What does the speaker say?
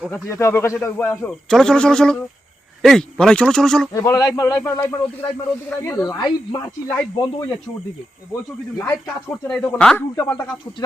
ওর কাছে যেতে হবে, ওর কাছে যেতে হবে, বয় আসো। চলো চলো চলো চলো। এই বলাই, চলো চলো চলো। এই বলো, লাইট মারো, লাইট মারো, লাইট মারো, ওদিকে লাইট মারো, ওদিকে লাইট মারো। লাইট মারছি, লাইট বন্ধ হয়ে যাচ্ছে ওর দিকে। বলছো কি তুমি? লাইট কাজ করছে না, এই দেখো। হ্যাঁ? লাইট উল্টা পাল্টা কাজ করছে।